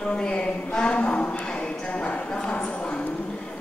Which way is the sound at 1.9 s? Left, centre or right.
Left.